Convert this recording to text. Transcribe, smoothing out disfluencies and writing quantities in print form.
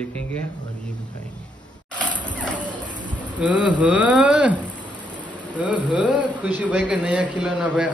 देखेंगे और ये भी खाएंगे। ओहो ओहो, खुशी भाई का नया खिलौना भाई।